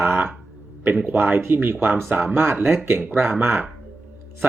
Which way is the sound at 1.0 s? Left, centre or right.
Right.